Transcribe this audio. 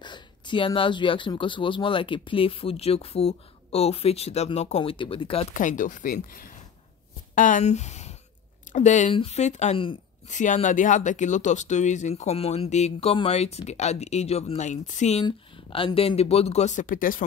Tiannah's reaction, because it was more like a playful, jokeful, oh, Faith should have not come with a bodyguard kind of thing. And then Faith and Tiannah, they had like a lot of stories in common. They got married at the age of 19, and then they both got separated from